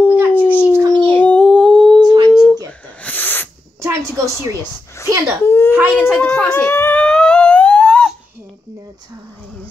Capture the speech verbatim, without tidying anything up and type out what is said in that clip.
We got two sheep coming in. Time to get them. Time to go serious. Panda, hide inside the closet. Hypnotize.